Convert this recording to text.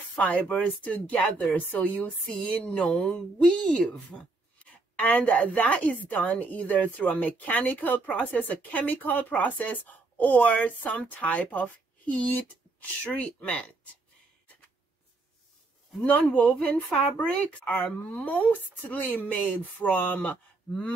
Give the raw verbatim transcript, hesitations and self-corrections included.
Fibers together so you see no weave. And that is done either through a mechanical process, a chemical process, or some type of heat treatment. Non-woven fabrics are mostly made from